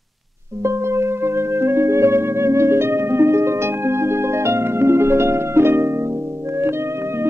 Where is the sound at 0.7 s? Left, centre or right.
Right.